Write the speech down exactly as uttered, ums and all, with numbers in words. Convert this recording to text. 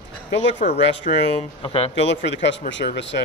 Go look for a restroom. Okay. Go look for the customer service center.